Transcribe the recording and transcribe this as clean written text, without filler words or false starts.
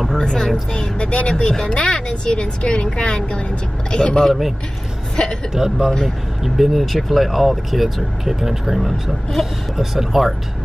That's what I'm saying. But then if we'd done that, then she'd been screaming and crying going in Chick-fil-A. Doesn't bother me. Doesn't bother me. You've been in a Chick-fil-A, all the kids are kicking and screaming. So it's an art.